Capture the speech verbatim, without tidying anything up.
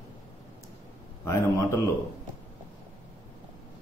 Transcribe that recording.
ఆయన మాటల్లో.